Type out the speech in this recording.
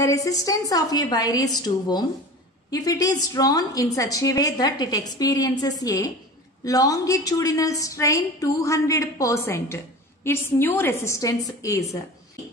The resistance of a wire is 2 ohm. If it is drawn in such a way that it experiences a longitudinal strain 200%, its new resistance is.